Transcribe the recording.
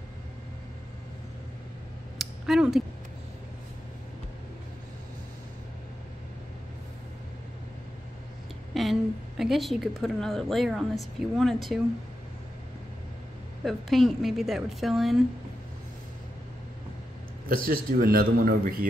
I don't think. And I guess you could put another layer on this if you wanted to. Of paint, maybe that would fill in. Let's just do another one over here.